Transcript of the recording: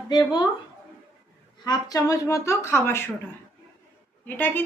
দেব half চামচ মতো খাবার সোডা। এটা কিন্তু।